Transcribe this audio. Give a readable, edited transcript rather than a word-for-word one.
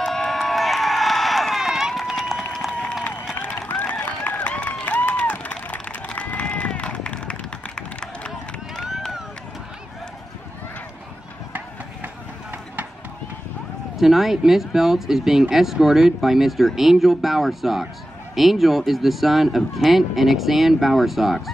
Tonight, Miss Belts is being escorted by Mr. Angel Bowersox. Angel is the son of Kent and Exan Bowersox.